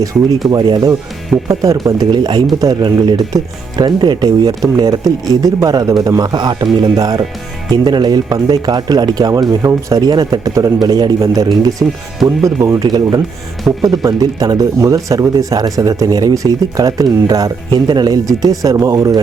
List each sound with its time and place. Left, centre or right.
0.0 s speech: right
1.9 s speech: right
2.6 s speech: right
12.4 s speech: right
12.9 s speech: right
17.8 s speech: right